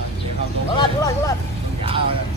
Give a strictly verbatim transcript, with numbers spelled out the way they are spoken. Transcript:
Cố lên, cố lên, cố lên.